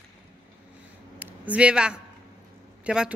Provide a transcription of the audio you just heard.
Sveva, chjama.